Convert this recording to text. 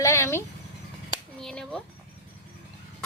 আমি নিয়ে নেব।